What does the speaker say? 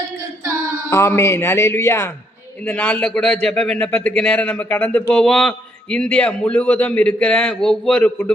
ஆமேன். அல்லேலூயா. இந்த நாளில் கூட ஜெப விண்ணப்பத்துக்கு நேரம் நம்ம கடந்து போவோம். இந்தியா முழுவதும் இருக்கிற ஒவ்வொரு குடும்ப.